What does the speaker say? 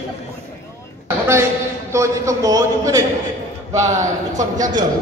Hôm nay tôi sẽ công bố những quyết định và những phần khen thưởng.